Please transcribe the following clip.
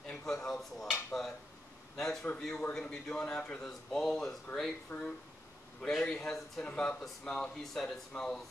Input helps a lot. But next review we're going to be doing after this bowl is grapefruit. Very hesitant about the smell. He said it smells.